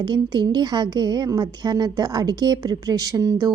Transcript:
ಬೆಳಗಿನ ತಿಂಡಿ ಹಾಗೆ ಮಧ್ಯಾಹ್ನದ ಅಡುಗೆ ಪ್ರಿಪ್ರೇಷನ್ದು.